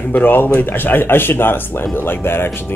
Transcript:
I can put it all the way. I should not have slammed it like that, actually.